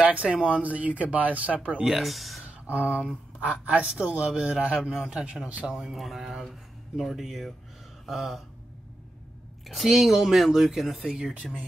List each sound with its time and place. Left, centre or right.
0.0 s a man's voice: right
1.9 s speech: centre
2.4 s a sound: right
3.3 s a man's voice: right
4.7 s speech: centre
5.1 s a man's voice: centre
5.7 s speech: centre
9.7 s speech: centre